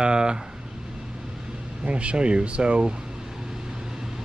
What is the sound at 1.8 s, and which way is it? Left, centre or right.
Speech, right.